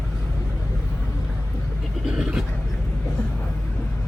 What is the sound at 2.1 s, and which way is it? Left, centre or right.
Vehicle, centre.